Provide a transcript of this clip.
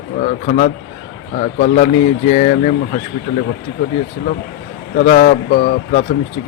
ক্ষণাৎ Kalyani GNM হসপিটালে ভর্তি করিয়েছিলাম। তারা প্রাথমিক চিকিৎসা।